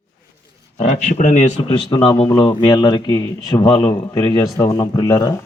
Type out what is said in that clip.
రక్షకుడైన యేసుక్రీస్తు నామములో మీ అందరికీ శుభాలు తెలియజేస్తూ ఉన్నాం ప్రియులారా.